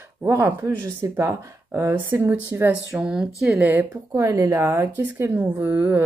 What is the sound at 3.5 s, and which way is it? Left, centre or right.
Speech, right.